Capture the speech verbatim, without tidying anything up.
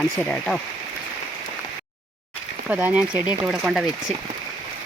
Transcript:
കാണിച്ചു തരാം കേട്ടോ. അപ്പോൾ അതാ ഞാൻ ചെടിയൊക്കെ ഇവിടെ കൊണ്ട് വെച്ച്.